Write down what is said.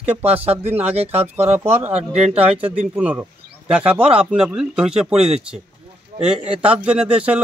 5-7 দিন আগে কাজ করার পর আর ড্রেনটা হয়েছে দিন 15, দেখার পর আপনি আপনি ধসে পড়ে যাচ্ছে। তার জন্য দেশের।